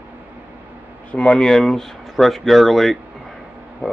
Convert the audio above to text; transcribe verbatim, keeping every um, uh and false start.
Some onions, fresh garlic.